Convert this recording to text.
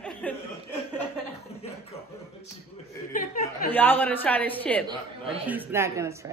We all gonna try this chip, but he's not gonna try.